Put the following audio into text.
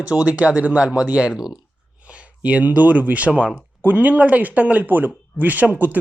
ചോദിക്കാതിരുന്നാൽ മതിയായിരുന്നു. എന്തോ ഒരു വിഷമാണ്. കുഞ്ഞുങ്ങളുടെ ഇഷ്ടങ്ങളിൽ പോലും വിഷം കുത്തി.